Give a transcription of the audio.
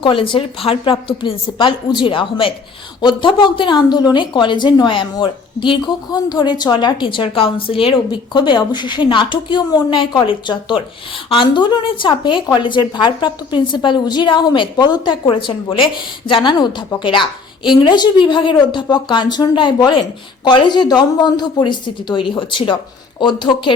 কলেজের ভারপ্রাপ্ত প্রিন্সিপাল উজির আহমেদ। অধ্যাপকদের আন্দোলনে কলেজের নয়া মোড়। দীর্ঘক্ষণ ধরে চলা টিচার কাউন্সিলের ও বিক্ষোভে অবশেষে নাটকীয় মোড় নেয় কলেজ চত্বর। আন্দোলনের চাপে কলেজের ভারপ্রাপ্ত প্রিন্সিপাল উজির আহমেদ পদত্যাগ করেছেন বলে জানান অধ্যাপকেরা। ইংরেজি বিভাগের অধ্যাপক কাঞ্চন রায় বলেন, কলেজে দমবন্ধ পরিস্থিতি তৈরি হচ্ছিল। অধ্যক্ষের।